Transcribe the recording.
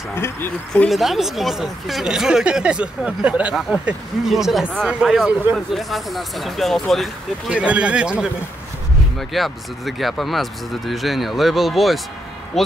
Qo'ylidamizmi biz? Kechirasiz. Sumkani osib olaylik. Nima gap? Bizda gap emas, bizda движение. Label Boys.